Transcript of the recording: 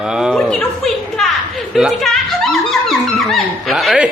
อุ๊ยกินแล้วฟินค่ะ ดูสิคะ ละเอ้ย